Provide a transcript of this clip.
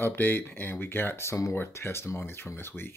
update, and we got some more testimonies from this week.